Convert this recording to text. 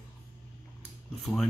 The Flying